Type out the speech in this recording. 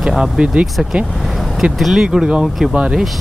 कि आप भी देख सकें कि दिल्ली गुड़गांव की बारिश।